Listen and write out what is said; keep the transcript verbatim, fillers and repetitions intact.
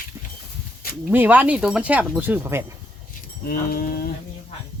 มีว่านี่ตัวมันแช่มันบ่ชื่อประเภท อืม มีผ่าน